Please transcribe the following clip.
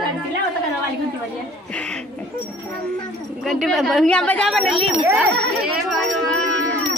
घंटी यहाँ बजाबा ने लीम।